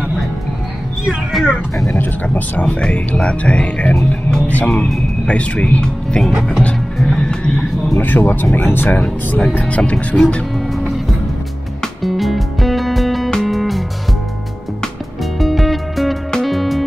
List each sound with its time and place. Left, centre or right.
1.3 s speech: centre
2.2 s speech: left
4.5 s speech: left
7.0 s music: centre
8.0 s speech: left
10.7 s music: centre
15.3 s music: centre